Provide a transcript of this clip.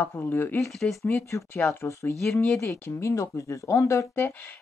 Kuruluyor. İlk resmi Türk tiyatrosu 27 Ekim 1914'te.